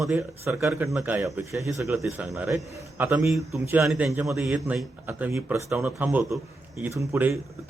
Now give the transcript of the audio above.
सरकारकडनं काय अपेक्षा आहे, हे सगळं ते सांगणार आहे. आता मी तुमच्या आणि त्यांच्यामध्ये येत नाही. आता ही प्रस्तावना थांबवतो. इथून पुढे.